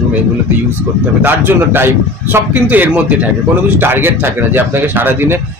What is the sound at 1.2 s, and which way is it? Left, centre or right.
Speech, right.